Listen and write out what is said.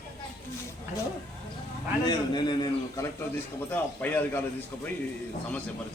నేను కలెక్టర్ తీసుకుపోతే ఆ పై అధికారులు తీసుకుపోయి ఈ సమస్య.